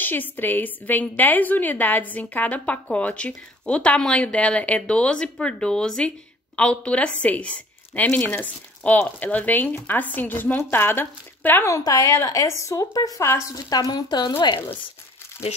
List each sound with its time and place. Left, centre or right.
0.0 s a woman's voice: left
11.9 s a woman's voice: left
13.2 s a woman's voice: left
13.5 s a woman's voice: left